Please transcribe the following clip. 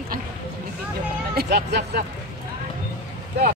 Ay, video pa pala. Zach, Zach, Zach. Zach.